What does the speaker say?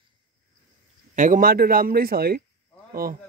यहाँको माटो राम्रै छ है। अँ।